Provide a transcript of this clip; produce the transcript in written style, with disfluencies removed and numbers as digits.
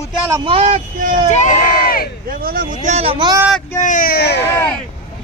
ముత్యాలమ్మకి జై! బోలో ముత్యాలమ్మకి.